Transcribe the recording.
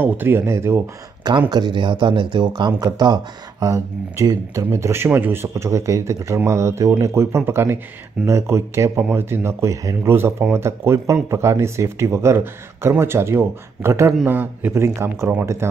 ઉતરી અને તેઓ કામ કરી રહ્યા હતા અને તેઓ કામ કરતા જે તમે દ્રશ્યમાં જોઈ શકો છો કે કઈ રીતે ગટરમાં તેઓને કોઈ પણ પ્રકારની ન કોઈ કેપ આપવામાં આવી હતી, ન કોઈ હેન્ડ ગ્લોવ્સ આપવામાં હતા, કોઈ પણ પ્રકારની સેફટી વગર કર્મચારીઓ ગટરના રિપેરિંગ કામ કરવા માટે ત્યાં.